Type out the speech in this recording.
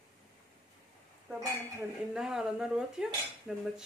طبعا إحنا هنقلها على نار واطية لما.